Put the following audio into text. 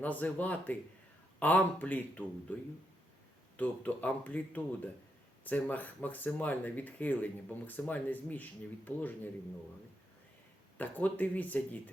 Називати амплітудою, тобто амплітуда — це максимальне відхилення або максимальне зміщення від положення рівноваги. Так от дивіться, діти.